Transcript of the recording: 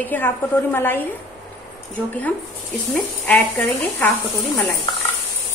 देखिए हाफ कटोरी मलाई है जो कि हम इसमें ऐड करेंगे, हाफ कटोरी मलाई।